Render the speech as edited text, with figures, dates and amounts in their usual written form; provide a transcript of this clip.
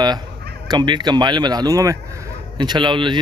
Complete combine बना दूंगा मैं इंशाअल्लाह।